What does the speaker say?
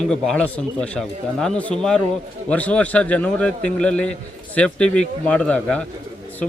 ನಮಗೆ ಬಹಳ ಸಂತೋಷ ಆಗುತ್ತೆ. ನಾನು ಸುಮಾರು ವರ್ಷ ವರ್ಷ ಜನವರಿ ತಿಂಗಳಲ್ಲಿ ಸೇಫ್ಟಿ ವೀಕ್ ಮಾಡಿದಾಗ.